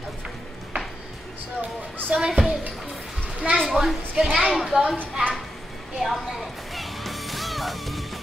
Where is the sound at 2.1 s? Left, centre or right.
Centre.